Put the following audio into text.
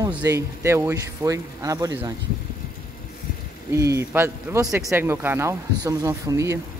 Usei até hoje foi anabolizante. E para você que segue meu canal, somos uma família.